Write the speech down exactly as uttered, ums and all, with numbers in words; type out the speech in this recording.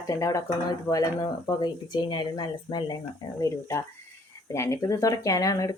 അവിടെ ഒക്കെ ഒന്ന് ഇതുപോലെ ഒന്ന് പുകയിപ്പിച്ച് കഴിഞ്ഞാൽ നല്ല സ്മെല്ലാണ് വരും കേട്ടോ. ഞാനിപ്പോൾ ഇത് തുടയ്ക്കാനാണ്.